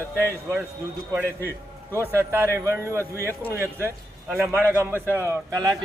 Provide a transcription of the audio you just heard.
27 વર્ષ દૂધ પડેથી તો છતાં રેવન્યુ હજુ એકનું એક છે અને અમારા ગામમાં તલાટી.